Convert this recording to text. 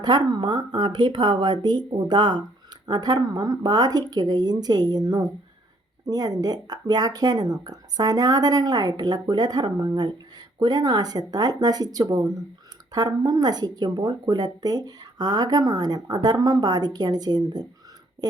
അധർമ്മ അഭിഭവതി ഉദാ, അധർമ്മം ബാധിക്കുകയും ചെയ്യുന്നു. ഇനി അതിന്റെ വ്യാഖ്യാനം നോക്കാം. സനാതനങ്ങളായിട്ടുള്ള കുലധർമ്മങ്ങൾ കുലനാശത്താൽ നശിച്ചു പോകുന്നു. ധർമ്മം നശിക്കുമ്പോൾ കുലത്തെ ആകമാനം അധർമ്മം ബാധിക്കുകയാണ് ചെയ്യുന്നത്.